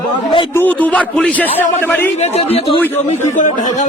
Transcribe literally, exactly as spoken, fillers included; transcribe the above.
এই দু দুবার পুলিশ এসছে আমাদের বাড়ি। জমি কি করে?